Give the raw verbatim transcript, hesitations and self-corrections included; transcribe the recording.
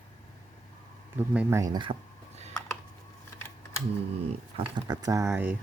รุ่นใหม่ๆนะครับ นี่พระสังกัจจาย